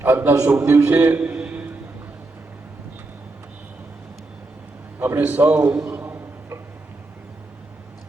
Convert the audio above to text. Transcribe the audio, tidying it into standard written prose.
આજના શુભ દિવસે આપણે સૌ.